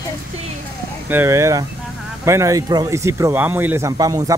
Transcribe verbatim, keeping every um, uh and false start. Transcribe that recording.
Sí. De veras. Ajá, bueno, y, pro, y si probamos y le zampamos un sapo.